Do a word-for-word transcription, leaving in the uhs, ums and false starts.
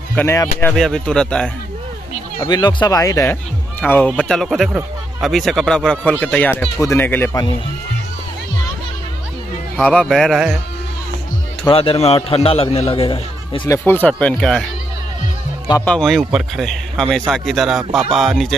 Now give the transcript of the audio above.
कन्हैया भैया भी अभी तुरंत आए। अभी लोग सब आ ही रहे हैं। और बच्चा लोग को देख रहे हो, अभी से कपड़ा पूरा खोल के तैयार है कूदने के लिए पानी में। हवा बह रहा है, थोड़ा देर में और ठंडा लगने लगेगा, इसलिए फुल शर्ट पहन के आए। पापा वहीं ऊपर खड़े हैं हमेशा की तरह, पापा नीचे।